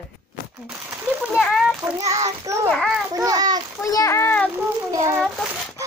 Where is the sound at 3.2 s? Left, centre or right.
Right.